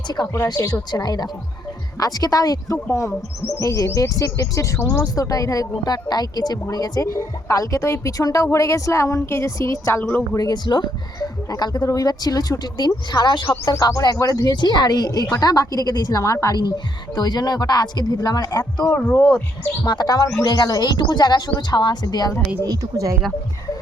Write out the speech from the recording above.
কাপড় আর শেষ হচ্ছে না। এই দেখো আজকে তাও একটু কম। এই যে বেডশিট টেডশিট সমস্তটা এই ধারে গোটাটাই কেচে ভরে গেছে। কালকে তো এই পিছনটাও ভরে গেছিলো, এমনকি এই যে সিঁড়ির চালগুলোও ভরে গেছিলো। কালকে তো রবিবার ছিল, ছুটির দিন। সারা সপ্তাহের কাপড় একবারে ধুয়েছি, আর এই কটা বাকি রেখে দিয়েছিলাম, আর পারিনি, তো ওই জন্য ওই কটা আজকে ধুয়ে দিলাম। আর এত রোদ, মাথাটা আমার ঘুরে গেল। এইটুকু জায়গা শুধু ছাওয়া আছে দেয়াল ধারে, এই যে এইটুকু জায়গা।